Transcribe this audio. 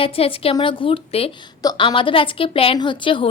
আজকে আমরা ঘুরতে। তো আমাদের আজকে প্ল্যান হচ্ছে।